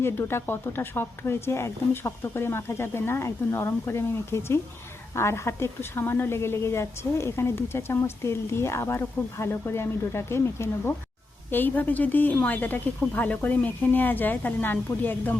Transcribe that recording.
যে ডোটা কতটা সফট হয়েছে, একদমই শক্ত করে মাখা যাবে না, একদম নরম করে আমি মেখেছি। আর হাতে একটু সামান্য লেগে লেগে যাচ্ছে। এখানে 2 চা চামচ তেল দিয়ে আবারও খুব ভালো করে আমি ডোটাকে মেখে নেব। এইভাবে যদি ময়দাটাকে খুব ভালো করে মেখে নেওয়া যায় তাহলে নানপুরি একদম